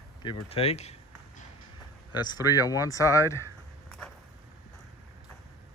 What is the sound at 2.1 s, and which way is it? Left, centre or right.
A man's voice, centre.